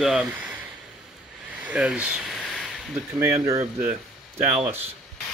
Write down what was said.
As the commander of the Dallas.